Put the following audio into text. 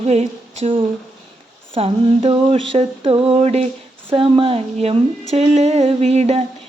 വെച്ചു. സന്തോഷത്തോടെ സമയം ചെലവിടാൻ.